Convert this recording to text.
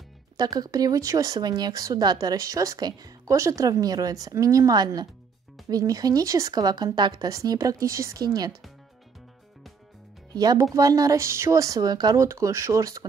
так как при вычесывании экссудата расческой кожа травмируется минимально, ведь механического контакта с ней практически нет. Я буквально расчесываю короткую шерстку.